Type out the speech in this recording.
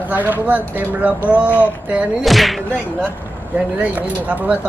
ซ้ายครับเพื่อนๆเต็มระบบแต่อันนี้เนี่ยยังดึงได้อีกนะยังดึงได้อีกนิดนึงครับเพื่อนๆ